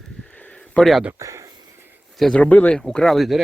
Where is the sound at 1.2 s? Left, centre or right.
Right.